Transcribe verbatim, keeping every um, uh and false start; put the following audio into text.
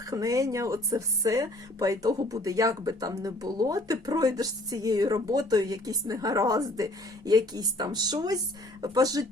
Натхнення, оце все по итогу буде, як би там не було, ти пройдеш з цією роботою якісь негаразди, якісь там щось по життю.